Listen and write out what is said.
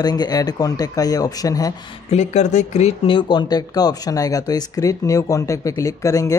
करेंगे, add contact का ये ऑप्शन है, क्लिक करते ही create new contact का ऑप्शन आएगा, तो इस create new contact पे क्लिक करेंगे।